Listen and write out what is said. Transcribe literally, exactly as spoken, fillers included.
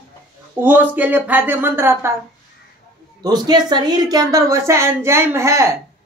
वो उसके लिए फायदेमंद रहता है। तो उसके शरीर के अंदर वैसा एंजाइम है।